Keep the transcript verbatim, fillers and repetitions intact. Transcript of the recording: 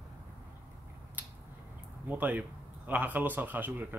مو طيب، راح اخلص الخاشوقه.